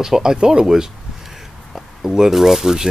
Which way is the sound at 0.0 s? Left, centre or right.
Centre.